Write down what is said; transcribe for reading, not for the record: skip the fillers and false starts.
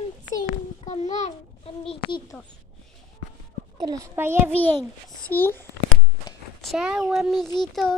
En mi canal, amiguitos. Que los vaya bien, ¿sí? Chao, amiguitos.